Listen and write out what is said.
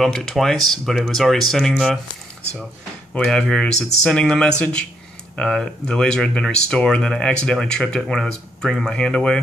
Bumped it twice, but it was already sending the, so what we have here is it's sending the message. The laser had been restored, then I accidentally tripped it when I was bringing my hand away.